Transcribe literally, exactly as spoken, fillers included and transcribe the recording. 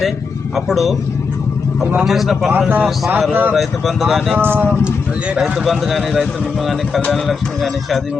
అప్పుడు అప్పుడు చేసిన పనులను చేస్తున్నారు. రైతు బంధు కానీ, రైతు బంధు కానీ, రైతు బీమా కానీ, కళ్యాణ లక్ష్మి కానీ, షాదీ.